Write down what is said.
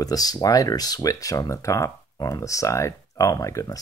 With a slider switch on the top or on the side. Oh my goodness.